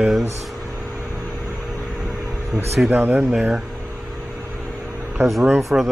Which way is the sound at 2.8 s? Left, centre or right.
Right.